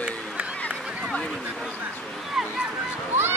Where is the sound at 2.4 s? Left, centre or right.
Centre.